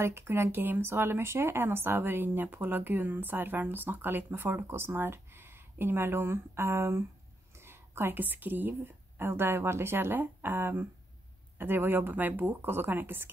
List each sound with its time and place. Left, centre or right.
0.0 s a woman's voice: right